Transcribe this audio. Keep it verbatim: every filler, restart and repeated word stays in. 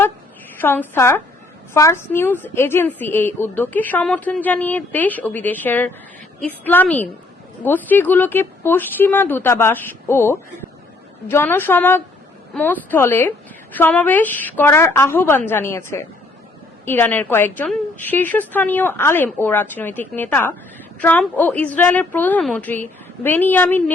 সংস্থা farce news agency এই উদ্যোগকে সমর্থন জানিয়ে দেশ ও বিদেশের ইসলামী গোষ্ঠীগুলোকে পশ্চিমা দূতাবাস ও জনসমাগমস্থলে সমাবেশ করার আহ্বান জানিয়েছে। ইরানের কয়েকজন শীর্ষস্থানীয় আলেম ও রাজনৈতিক নেতা ট্রাম্প ও ইসরায়েলের প্রধানমন্ত্রী বেনিয়ামিন।